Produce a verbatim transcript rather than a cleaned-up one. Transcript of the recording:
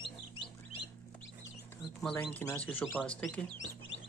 Так, маленькі наші жопастики.